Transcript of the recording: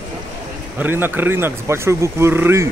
Рынок-рынок с большой буквы «Р».